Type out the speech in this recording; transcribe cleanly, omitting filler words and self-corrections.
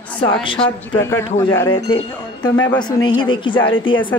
साक्षात प्रकट हो जा रहे थे। तो मैं बस उन्हें ही देखी जा रही थी। ऐसा।